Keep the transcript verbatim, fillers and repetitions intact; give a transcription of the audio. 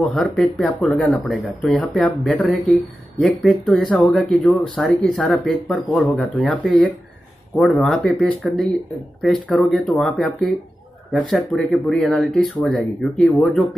हर page पे आपको लगाना पड़ेगा। तो यहाँ पे आप बेटर है कि एक पेज तो ऐसा होगा कि जो सारी की सारा पेज पर कॉल होगा, तो यहाँ पे एक कोड वहाँ पे पेस्ट कर दी पेस्ट करोगे तो वहाँ पे आपकी वेबसाइट पूरे के पूरी एनालिटिक्स हो जाएगी, क्योंकि वो जो।